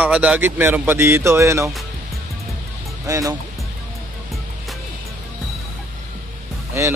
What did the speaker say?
Mga kadagit, meron pa dito. Ayan o. Ayan o. Ayan.